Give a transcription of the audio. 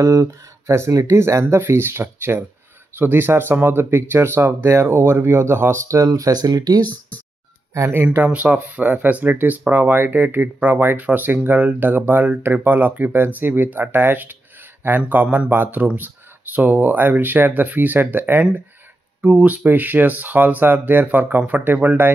Facilities and the fee structure. So these are some of the pictures of their overview of the hostel facilities. And in terms of facilities provided, it provides for single, double, triple occupancy with attached and common bathrooms. So I will share the fees at the end. Two spacious halls are there for comfortable dining.